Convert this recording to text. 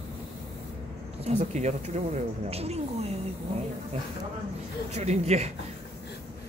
5개 이하로 줄여버려요 그냥. 줄인 거예요 이거. 줄인 게.